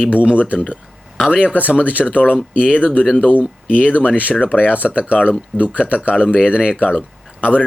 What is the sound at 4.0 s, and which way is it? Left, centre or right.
Speech, left.